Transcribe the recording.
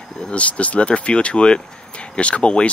There's this leather feel to it. There's a couple ways.